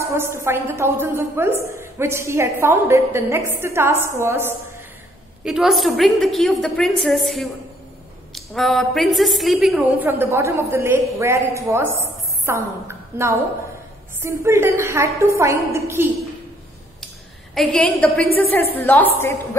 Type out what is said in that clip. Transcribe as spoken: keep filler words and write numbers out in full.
Was to find the thousands of pearls which he had found it. The next task was, it was to bring the key of the princess, he, uh, princess sleeping room from the bottom of the lake where it was sunk. Now, Simpleton had to find the key. Again, the princess has lost it.